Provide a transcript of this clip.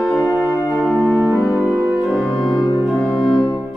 (no speech)